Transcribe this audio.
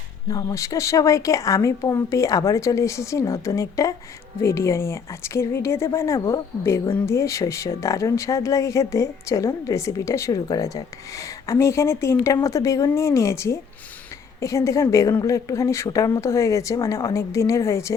নমস্কার সবাইকে, আমি পম্পি, আবারও চলে এসেছি নতুন একটা ভিডিও নিয়ে। আজকের ভিডিওতে বানাবো বেগুন দিয়ে শস্য, দারুণ স্বাদ লাগে খেতে। চলুন রেসিপিটা শুরু করা যাক। আমি এখানে তিনটার মতো বেগুন নিয়ে নিয়েছি। এখান দেখুন বেগুনগুলো একটুখানি শুটার মতো হয়ে গেছে, মানে অনেক দিনের হয়েছে।